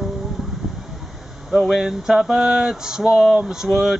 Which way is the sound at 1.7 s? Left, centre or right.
Centre.